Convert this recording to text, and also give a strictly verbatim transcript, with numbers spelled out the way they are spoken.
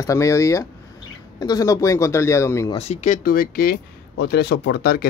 Hasta mediodía. Entonces no pude encontrar el día domingo. Así que tuve que otra vez soportar que